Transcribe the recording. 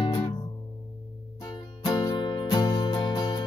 (no speech)